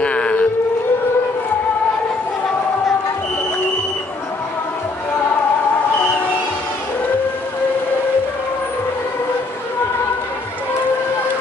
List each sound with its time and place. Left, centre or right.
0.0 s civil defense siren: centre